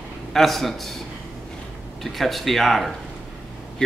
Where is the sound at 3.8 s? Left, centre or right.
Centre.